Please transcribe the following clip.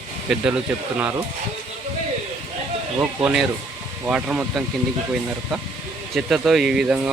పెద్దలు చెప్తున్నారు. ఓ కోనేరు వాటర్ మొత్తం కిందికి పోయిన తర్వాత చెత్తతో ఈ విధంగా.